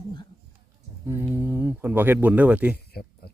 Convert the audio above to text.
อืมคนบอกเฮ็ดบุญเด้อว่าติ ครับ